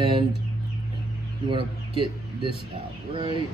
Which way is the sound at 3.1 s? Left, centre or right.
Centre.